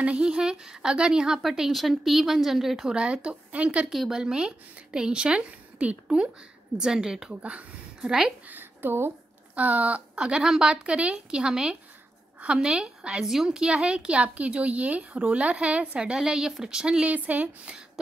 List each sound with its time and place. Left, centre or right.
0.0 s a woman's voice: right
1.6 s speech: centre
2.9 s a woman's voice: centre
6.8 s a woman's voice: centre
7.4 s speech: right
8.5 s a woman's voice: right
9.6 s a woman's voice: right
10.1 s a woman's voice: centre
17.1 s speech: right